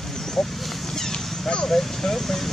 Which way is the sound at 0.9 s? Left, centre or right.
Centre.